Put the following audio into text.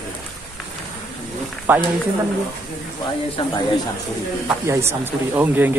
Pak Yai sinten nggih? Pak Yai Samsuri. Pak Yai Samsuri. Pak Yai Samsuri. Oh, nggih.